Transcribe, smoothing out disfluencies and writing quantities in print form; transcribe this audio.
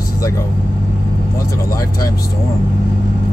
This is like a once in a lifetime storm.